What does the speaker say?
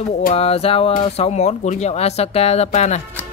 Bộ dao 6 món của thương hiệu Asaka Japan này.